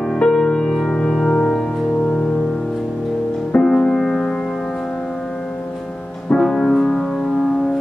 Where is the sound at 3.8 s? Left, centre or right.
Centre.